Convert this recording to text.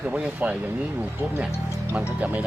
เกิดว่ายังปล่อยอย่างนี้อยู่ปุ๊บเนี่ย มันก็จะไม่